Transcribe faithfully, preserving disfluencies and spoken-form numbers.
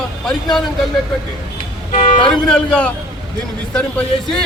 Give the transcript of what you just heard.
పరిజ్ఞానం కలిగినటువంటి టెర్మినల్గా దీన్ని విస్తరింపజేసి.